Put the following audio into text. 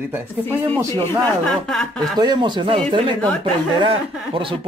Es que estoy emocionado, estoy emocionado. Usted me comprenderá, por supuesto.